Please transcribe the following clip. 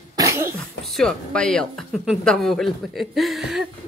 Все, поел. Довольный.